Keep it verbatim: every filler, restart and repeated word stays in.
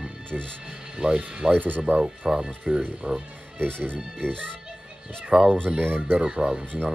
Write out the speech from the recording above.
Just life, life is about problems, period, bro. It's, it's, it's, it's problems and then better problems, you know what